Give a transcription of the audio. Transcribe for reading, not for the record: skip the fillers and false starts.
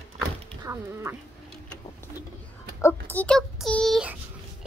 반만. Okie dokie.